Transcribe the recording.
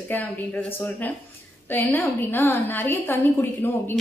இருக்கேன் அப்படின்றத சொல்கிறேன். ஸோ என்ன அப்படின்னா, நிறைய தண்ணி குடிக்கணும் அப்படின்னு.